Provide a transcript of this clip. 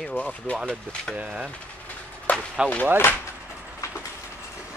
واخذه على الدكان يتحوش.